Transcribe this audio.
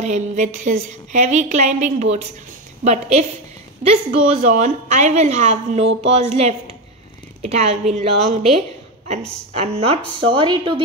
Him with his heavy climbing boots. But if this goes on, I will have no paws left. It has been long day. I'm not sorry to be.